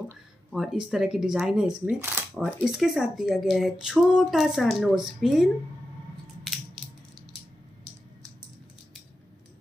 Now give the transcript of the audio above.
और इस तरह की डिज़ाइन है इसमें। और इसके साथ दिया गया है छोटा सा नोज पिन।